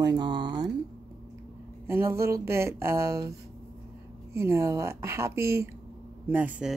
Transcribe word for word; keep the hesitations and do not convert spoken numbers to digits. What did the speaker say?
On and a little bit of, you know, a happy message.